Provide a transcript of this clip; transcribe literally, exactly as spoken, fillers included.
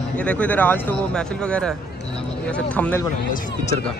ये देखो इधर आज तो वो महफिल वगैरह है, ये ऐसे थंबनेल बनाऊंगा इस पिक्चर का।